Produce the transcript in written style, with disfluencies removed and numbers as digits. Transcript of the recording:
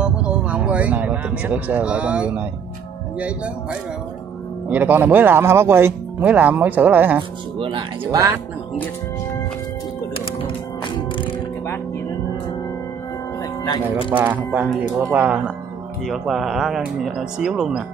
Của tôi mà ông ơi. Này bác chỉnh sửa sơ lại con diều này. Vậy đó phải rồi. Vậy là con này mới làm hả bác Huy? Mới làm mới sửa lại hả? Sửa lại cái bát nó mà không biết có được không. Cái bát kia nó này bác ba gì của bác ba nè. Gì bác ba hả xíu luôn nè.